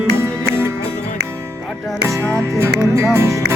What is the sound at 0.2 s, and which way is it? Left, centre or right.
Music, right.